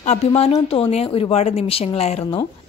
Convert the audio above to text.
അഭിമാനവും തോന്നിയ ഒരുപാട് നിമിഷങ്ങളായിരുന്നു.